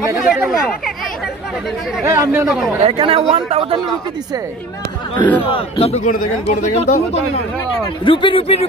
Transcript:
এখানে 1000 রুপি দিছে। আপনি গুনে দেখেন, গুনে দেখেন তো। Rupee rupee.